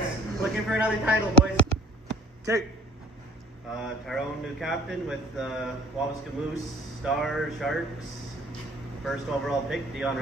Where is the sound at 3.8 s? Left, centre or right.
Centre.